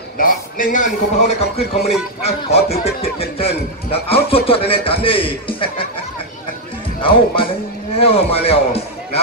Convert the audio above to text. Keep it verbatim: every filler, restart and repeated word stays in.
นะในงานของเราในค่ำคืนของมันนี้ขอถือเป็นเกียรติเชิญนะเอาสดๆในจานนี้ เอามาแล้วมาแล้วนะ